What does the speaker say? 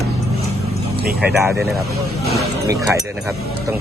มีไข่ดาวด้วยนะครับ มีไข่ด้วยนะครับต้อง